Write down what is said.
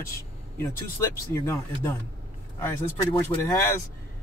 You know, two slips and you're gone. It's done. All right, so that's pretty much what it has.